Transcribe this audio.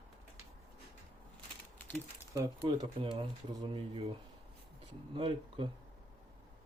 І такою, так поняв, розумію, наліпка.